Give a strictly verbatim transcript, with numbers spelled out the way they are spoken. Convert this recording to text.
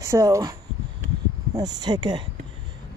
So let's take a